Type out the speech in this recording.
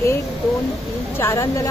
1, 2, 3, 4 जाल्यार.